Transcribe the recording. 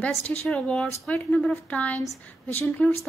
Best Teacher Awards quite a number of times, which includes the